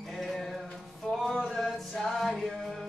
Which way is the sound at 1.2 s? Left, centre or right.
Centre.